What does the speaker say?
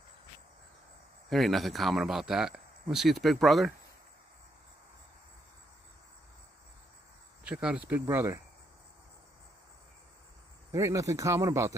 There ain't nothing common about that. Want to see its big brother? Check out its big brother. There ain't nothing common about that.